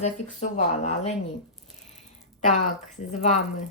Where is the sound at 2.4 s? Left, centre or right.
Left.